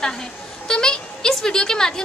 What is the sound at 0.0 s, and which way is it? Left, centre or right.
A woman's voice, centre.